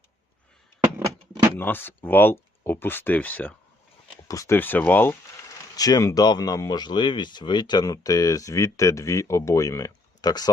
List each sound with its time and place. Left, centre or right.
1.5 s speech: left
4.3 s speech: left
4.5 s speech: left
5.5 s a sound: left
6.2 s speech: left